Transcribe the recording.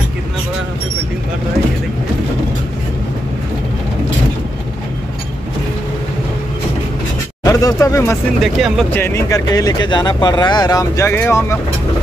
कितना बड़ा यहाँ पे बिल्डिंग बन रहा है, ये देखिए। और दोस्तों अभी मशीन देखिए हम लोग चैनिंग करके ही लेके जाना पड़ रहा है। आराम जगह हम।